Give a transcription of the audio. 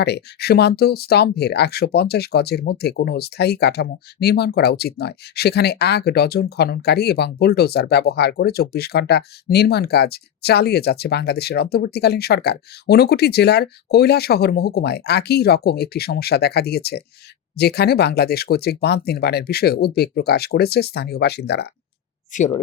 সীমান্ত স্তম্ভের 150 গজের মধ্যে কোনো স্থায়ী কাঠামো নির্মাণ করা উচিত নয়। সেখানে এক ডজন খননকারী এবং বুলডোজার ব্যবহার করে 24 ঘন্টা নির্মাণ কাজ চালিয়ে যাচ্ছে বাংলাদেশের অন্তর্বর্তীকালীন সরকার। ঊনকোটি জেলার কৈলাসহর মহকুমায় একই রকম একটি সমস্যা দেখা দিয়েছে, যেখানে বাংলাদেশ কর্তৃক বাঁধ নির্মাণের বিষয়ে উদ্বেগ প্রকাশ করেছে স্থানীয় বাসিন্দারা।